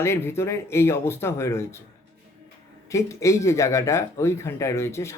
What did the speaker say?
ভিতরে এই অবস্থা হয়ে রয়েছে। ঠিক এই যে জায়গাটা ওইখানটায় রয়েছে।